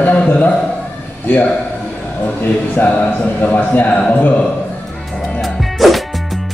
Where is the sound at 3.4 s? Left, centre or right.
Left.